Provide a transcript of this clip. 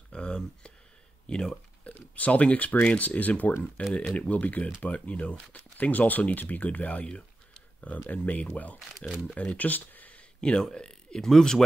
You know, solving experience is important, and it will be good, but, you know, things also need to be good value and made well. And it just, you know, it moves well.